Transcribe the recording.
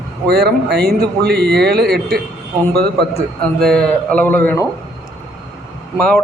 உயரம் 5.78 9 10 அந்த அளவில் வேணும். மாவட்டம்.